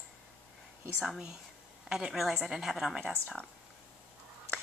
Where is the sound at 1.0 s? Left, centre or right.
Centre.